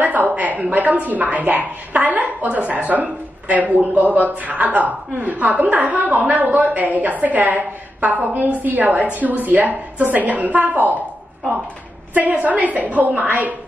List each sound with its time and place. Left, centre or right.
0.0 s a woman's voice: right
12.1 s a woman's voice: right